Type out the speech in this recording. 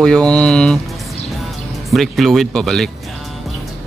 Yung brake fluid pabalik.